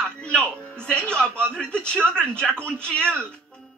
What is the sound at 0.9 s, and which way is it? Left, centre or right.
Speech, centre.